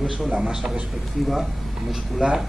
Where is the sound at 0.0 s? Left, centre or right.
Centre.